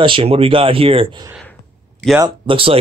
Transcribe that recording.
What do we got here? Yep, looks like